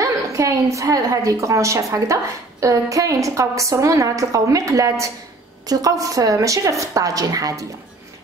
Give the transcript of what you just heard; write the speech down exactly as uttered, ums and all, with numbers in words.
كاين في هذه Grand Chef هكذا، كاين تلقاو كسرونه، تلقاو مقلات، تلقاو في ماشي غير في الطاجين هادية.